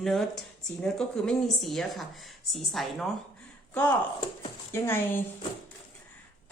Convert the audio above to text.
เนิร์ดสีเนิร์ดก็คือไม่มีสีอะค่ะ สีใสเนาะก็ ยังไง